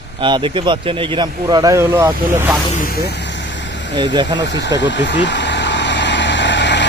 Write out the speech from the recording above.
দেখতে পাচ্ছেন এই গ্রাম পুরাটাই হলো আসলে পানির নিচে। এই দেখানোর চেষ্টা করতেছি।